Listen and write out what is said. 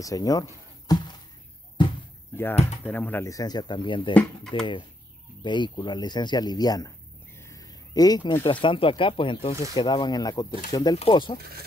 Señor. Ya tenemos la licencia también de vehículo, la licencia liviana. Y mientras tanto acá, pues entonces quedaban en la construcción del pozo.